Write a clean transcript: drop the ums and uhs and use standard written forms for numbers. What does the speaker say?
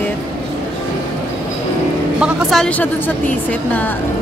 Baka kasali siya dun sa tea set na.